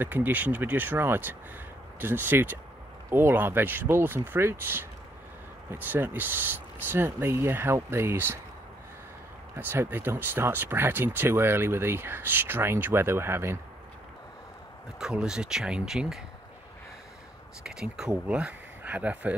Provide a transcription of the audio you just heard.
The conditions were just right. Doesn't suit all our vegetables and fruits, but it certainly helped these. Let's hope they don't start sprouting too early with the strange weather we're having. The colours are changing. It's getting cooler. Had our first